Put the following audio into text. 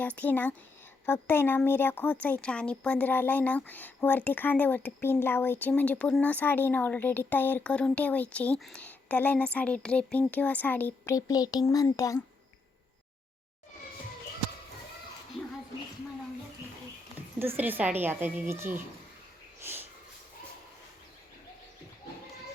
असली ना, फक्त आहे ना मिऱ्या खोचायच्या आणि पदराला आहे ना वरती खांद्यावरती पिन लावायची, म्हणजे पूर्ण साडी ना ऑलरेडी तयार करून ठेवायची. त्याला आहे ना साडी ड्रेपिंग किंवा साडी प्रीप्लेटिंग म्हणत्या. दुसरी साडी आता दीदीची.